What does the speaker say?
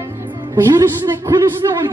Yurishni, kulishni.